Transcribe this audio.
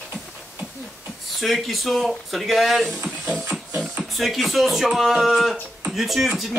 Ceux qui sont... Salut Gaël. Ceux qui sont sur YouTube, dites-moi.